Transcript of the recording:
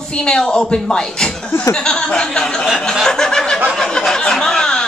Female open mic. Come on.